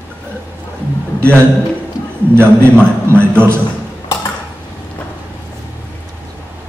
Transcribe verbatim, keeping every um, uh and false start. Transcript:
Dear Njambi, my, my daughter.